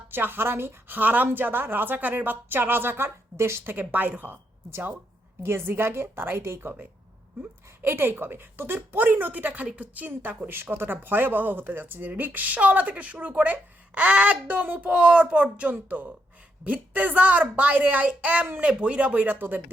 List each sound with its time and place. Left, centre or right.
0.1 s a woman's voice: right
3.6 s a woman's voice: right
5.4 s a woman's voice: right
7.8 s a woman's voice: right